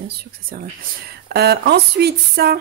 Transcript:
Bien sûr que ça sert à rien. Ensuite, ça.